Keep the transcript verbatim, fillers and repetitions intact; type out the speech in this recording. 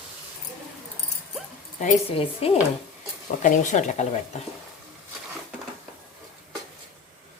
Rice వేసి ఒక నిమిషం అట్లా కలబెడతాం.